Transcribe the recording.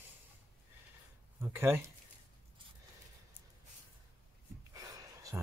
Okay. So